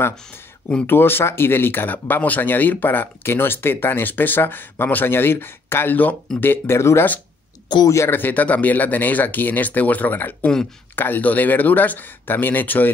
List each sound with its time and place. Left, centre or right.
0.8 s speech: left
6.3 s speech: centre
6.7 s speech: left
8.1 s speech: left